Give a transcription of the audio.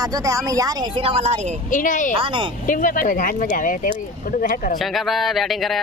જો તે અમે યાર હે સિરાવાલા રે. ઈના એ. હા ને. ટીમ ને ધ્યાન મજા આવે તે ખોટું હે કરો. શંકરભાઈ બેટિંગ કરે.